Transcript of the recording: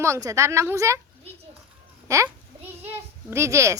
ઉમંગ છે. તારું નામ શું છે? હે? બ્રિજેશ.